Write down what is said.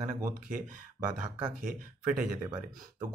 গোঁত খেয়ে বা ধাক্কা খেয়ে ফেটে যেতে পারে। তো।